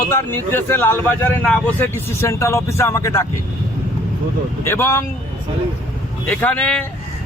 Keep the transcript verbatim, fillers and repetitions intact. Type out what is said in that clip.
তার নির্দেশে লালবাজারে না বসে ডিসি সেন্ট্রাল অফিসে আমাকে ডাকে এবং এখানে।